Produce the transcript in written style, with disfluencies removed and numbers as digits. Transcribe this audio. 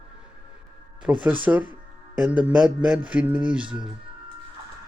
Professor and the Madman filmini izliyorum.